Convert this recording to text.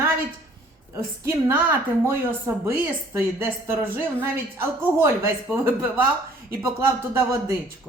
Навіть з кімнати моєї особистої, де сторожив, навіть алкоголь весь повипивав і поклав туди водичку.